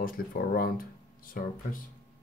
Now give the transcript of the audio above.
Mostly for round surface.